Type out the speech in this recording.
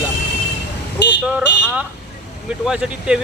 Rotor हा मिटवायसाठी 23.